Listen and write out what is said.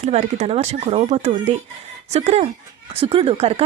వారికి ధనవర్షం కురవబోతూ ఉంది. శుక్రుడు.